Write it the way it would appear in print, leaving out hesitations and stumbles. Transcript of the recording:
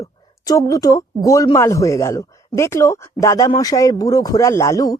চোখ দুটো গোলমাল হয়ে গেল। দেখল দাদামশাইয়ের বুড়ো ঘোড়া লালু।